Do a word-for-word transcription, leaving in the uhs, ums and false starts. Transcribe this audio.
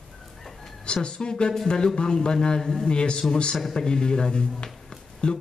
Sa sugat na lubhang banal ni Jesus sa katagiliran.